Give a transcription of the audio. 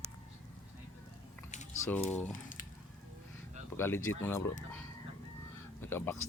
So, napaka legit, mga bro. Naka-box.